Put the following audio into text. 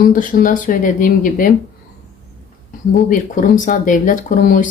Onun dışında söylediğim gibi bu bir kurumsa, devlet kurumuysa.